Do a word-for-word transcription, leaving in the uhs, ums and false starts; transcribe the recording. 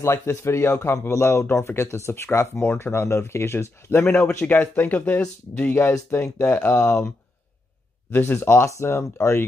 Like this video, comment below. Don't forget to subscribe for more and turn on notifications. Let me know what you guys think of this. Do you guys think that um this is awesome? Are you